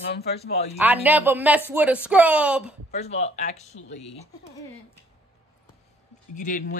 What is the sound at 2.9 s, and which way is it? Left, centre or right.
Speech, centre.